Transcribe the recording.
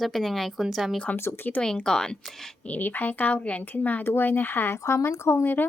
จะเป็นยังไงคุณจะมีความสุขที่ตัวเองก่อน นี่มีไพ่9เหรียญขึ้นมาด้วยนะคะ ความมั่นคงในเรื่อง